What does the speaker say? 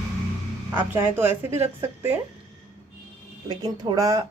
आप चाहें तो ऐसे भी रख सकते हैं, लेकिन थोड़ा